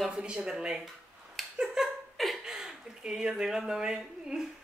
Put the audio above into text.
Sono felice per lei. Perché io secondo me.